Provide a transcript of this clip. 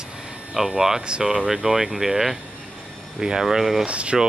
a walk, so we're going there. We have our little stroll.